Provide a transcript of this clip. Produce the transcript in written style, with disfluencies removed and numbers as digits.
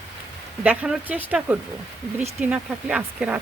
দেখানোর চেষ্টা করব। বৃষ্টি না থাকলে আজকে রাত।